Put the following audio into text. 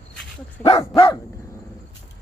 Looks like a slug.